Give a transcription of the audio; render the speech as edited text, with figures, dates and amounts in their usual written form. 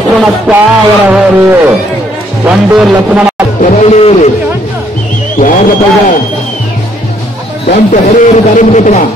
ಲಕ್ಷ್ಮಣಪ್ಪ ಅವರವರು ಬಂಡೂರು ಲಕ್ಷ್ಮಣ ಕೆರಳೂರು ಯಾರಪ್ಪ ಬಂತು ಹರಿಯೂರು ಕರೀಂಗುತ್ತವ.